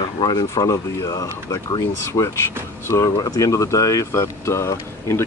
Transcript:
Right in front of the that green switch. So at the end of the day, if that